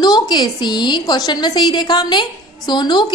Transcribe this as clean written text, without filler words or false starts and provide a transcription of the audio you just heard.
के सींग, क्वेश्चन में सही देखा हमने, सोनू।